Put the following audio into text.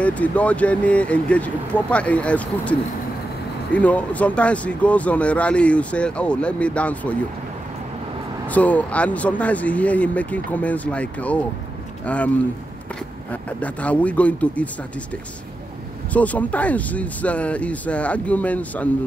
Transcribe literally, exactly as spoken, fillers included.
He dodge any engage proper uh, scrutiny. You know, sometimes he goes on a rally, he will say, "Oh, let me dance for you." So, and sometimes you hear him making comments like, "Oh, um, uh, that are we going to eat statistics?" So sometimes his, uh, his uh, arguments and